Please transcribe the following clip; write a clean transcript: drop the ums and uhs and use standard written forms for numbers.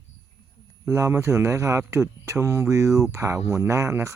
เรามาถึงนะครับ จุดชมวิวผาหัวนาคนะ